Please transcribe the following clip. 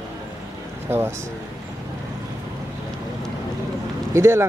ಶವಾಸ್. ಇದೆಲ್ಲ.